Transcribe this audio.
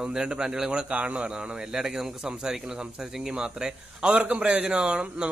ഒന്ന് രണ്ട് ബ്രാൻഡുകളെയും കൂടെ കാണണമായിരുന്നു. കാരണം എല്ലായിടയ്ക്കും നമുക്ക് സംസാരിക്കണം, സംസാരിച്ചെങ്കിൽ മാത്രമേ അവർക്കും പ്രയോജനമാവണം.